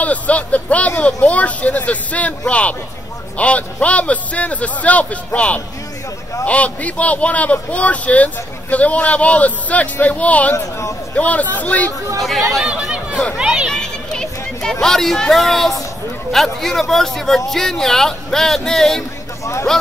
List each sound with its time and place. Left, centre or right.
0.0 s a man's voice: left
10.5 s speech: left
11.1 s a man's voice: left
12.2 s speech: centre
12.6 s chatter: centre
13.7 s speech: centre